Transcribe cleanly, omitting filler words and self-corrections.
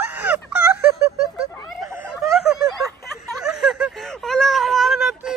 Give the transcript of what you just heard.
Walaa.